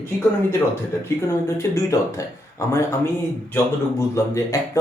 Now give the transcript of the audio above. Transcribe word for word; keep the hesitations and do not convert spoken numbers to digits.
ত্রিকোণমিতির অধ্যায়টা, ত্রিকোণমিতি হচ্ছে দুইটা অধ্যায়। আমার আমি যতটুকু বুঝলাম যে একটা।